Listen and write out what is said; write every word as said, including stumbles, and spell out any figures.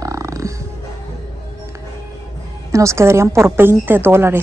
Um, nos quedarían por veinte dólares.